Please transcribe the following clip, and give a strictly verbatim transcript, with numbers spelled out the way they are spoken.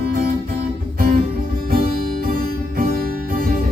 (no speech)